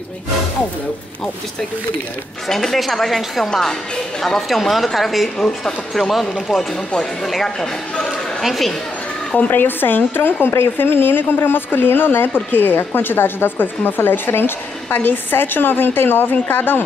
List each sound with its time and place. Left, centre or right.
2.4 s speech: centre
4.2 s speech: centre
9.4 s speech: left